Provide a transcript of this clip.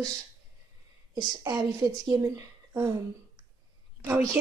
It's Abby Fitzgibbon. You probably can't.